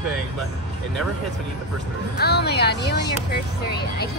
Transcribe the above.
Thing, but it never hits when you eat the first three. Oh my god, you and your first three. I can